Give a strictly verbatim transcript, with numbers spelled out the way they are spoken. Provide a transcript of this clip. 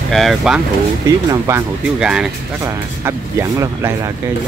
À, quán hủ tiếu Nam Vang, hủ tiếu gà này rất là hấp dẫn luôn. Đây là cái.